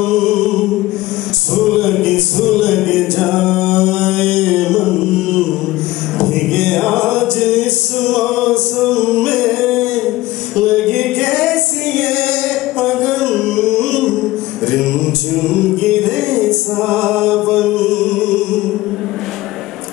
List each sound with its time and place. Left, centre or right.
0.0 s music: centre
6.1 s mantra: centre
13.0 s music: centre